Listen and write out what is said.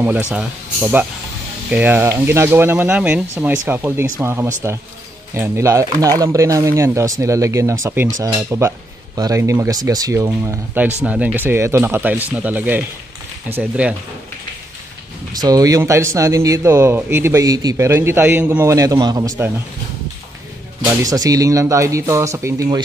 Mula sa baba. Kaya ang ginagawa naman namin sa mga scaffoldings, mga kamasta, yan, inaalambre namin yan, tapos nilalagyan ng sapin sa baba para hindi magasgas yung tiles natin, kasi ito naka-tiles na talaga eh. Yan si Adrian. So yung tiles natin dito 80 by 80, pero hindi tayo yung gumawa nito, mga kamusta, no? Bali sa ceiling lang tayo dito, sa painting work.